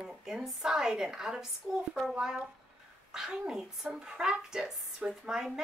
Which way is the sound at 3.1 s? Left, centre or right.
Centre.